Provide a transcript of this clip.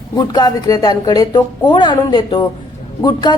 गुटखा विक्रेत्यांकडे तो कोण आणून देतो? गुटखा.